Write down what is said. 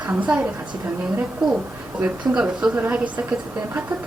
강사 일을 같이 병행을 했고 웹툰과 웹소설을 하기 시작했을 때는.